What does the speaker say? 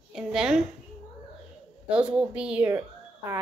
And then those will be your